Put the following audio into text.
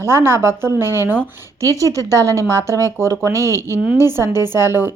అలా నా భక్తుల్ని నేను తీర్చిదిద్దాలని మాత్రమే కోరుకొని ఇన్ని సందేశాలు,